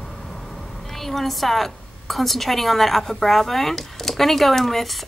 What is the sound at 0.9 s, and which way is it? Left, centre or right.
A woman's voice, centre.